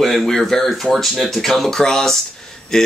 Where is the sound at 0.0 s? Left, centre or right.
Centre.